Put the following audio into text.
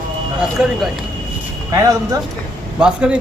भास्कर निकाळे. काय नाव तुमचं? भास्कर.